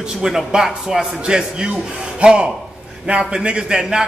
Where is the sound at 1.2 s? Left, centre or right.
Centre.